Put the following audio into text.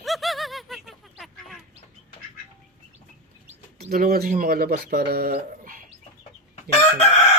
Tulungan siya makalabas para hindi siya.